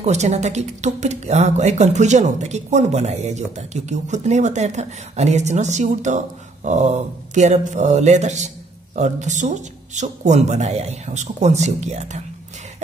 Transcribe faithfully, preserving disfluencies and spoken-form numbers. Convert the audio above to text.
Question आता कि तो फिर एक कंफ्यूजन होता है कि कौन बनाया ये जूता, क्योंकि वो खुद नहीं बताया था। And he not sewed the pair of leathers और the shoes, सो कौन बनाया है, उसको कौन सेव किया था।